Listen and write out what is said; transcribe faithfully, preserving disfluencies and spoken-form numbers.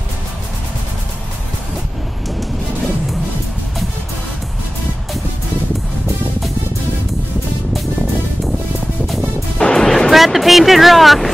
We're at the Painted Rocks.